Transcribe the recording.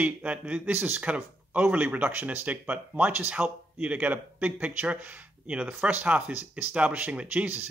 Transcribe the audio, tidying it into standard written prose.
This is kind of overly reductionistic, but might just help you to get a big picture. You know, the first half is establishing that Jesus